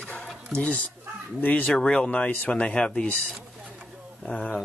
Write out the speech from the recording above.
These are real nice when they have these.